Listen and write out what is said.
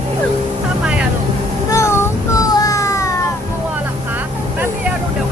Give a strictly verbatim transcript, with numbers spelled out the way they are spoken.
ทำไมอะลูก หนูกลัว กลัวเหรอคะแป๊บเดียวลูกเดี๋ยว